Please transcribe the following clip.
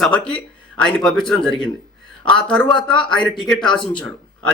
సభకి ఆయన పంపించడం జరిగింది. ఆ తరువాత ఆయన టికెట్ ఆశించాడు.